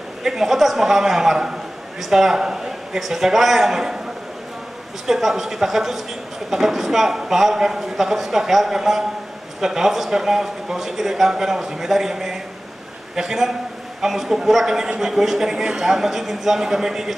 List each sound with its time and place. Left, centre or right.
0.2 s a man's voice: centre
5.0 s a man's voice: centre